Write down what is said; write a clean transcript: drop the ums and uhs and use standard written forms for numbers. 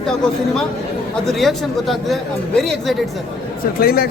ಆಗೋ ಸಿನಿಮಾ ಅದು. ರಿಯಾಕ್ಷನ್ ಗೊತ್ತಾಗ್ತದೆ. I am very excited, sir. Sir, climax.